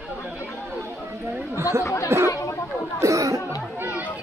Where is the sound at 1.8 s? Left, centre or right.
Left.